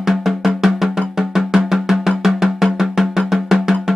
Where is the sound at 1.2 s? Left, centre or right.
Centre.